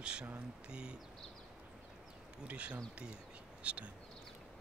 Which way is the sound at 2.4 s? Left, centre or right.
Centre.